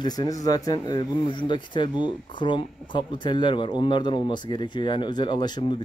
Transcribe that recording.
Deseniz zaten bunun ucundaki tel bu krom kaplı teller var. Onlardan olması gerekiyor. Yani özel alaşımlı bir